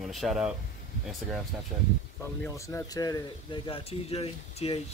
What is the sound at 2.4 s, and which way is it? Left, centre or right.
Speech, centre.